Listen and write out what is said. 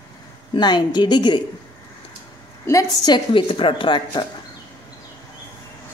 90 degree. Let's check with protractor.